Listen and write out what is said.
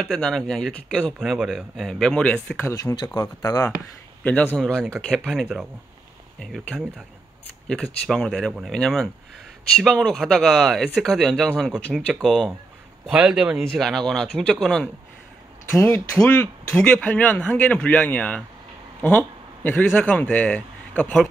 때 나는 그냥 이렇게 껴서 보내버려요. 예, 메모리 SD카드 중째 거 갖다가 연장선으로 하니까 개판이더라고. 예, 이렇게 합니다. 그냥. 이렇게 지방으로 내려보내. 왜냐면 지방으로 가다가 SD카드 연장선 거 중째 거 과열되면 인식 안 하거나 중째 거는 두 개 팔면 한 개는 불량이야. 어? 그냥 그렇게 생각하면 돼. 그러니까.